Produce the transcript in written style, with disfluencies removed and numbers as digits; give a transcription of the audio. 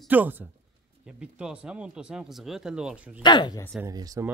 Bitta olsa. Ya bitta olsa ham, 10 ta olsa ham qizig'i yo'q, tanlab olish uchun. Barakasini bersin.